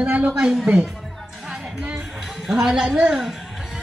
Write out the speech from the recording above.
Nanalo ka hindi? Bahala na. Bahala na.